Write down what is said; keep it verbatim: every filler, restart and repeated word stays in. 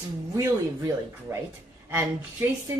Really, really great. And Jason.